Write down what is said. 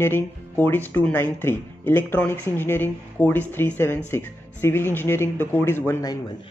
Engineering code is 293, Electronics Engineering code is 376, Civil Engineering the code is 191.